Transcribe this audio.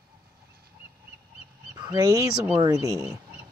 Praiseworthy.